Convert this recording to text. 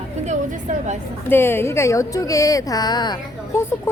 근데 어제 쌀 맛있어. 네, 그러니까 이쪽에 다 코스코.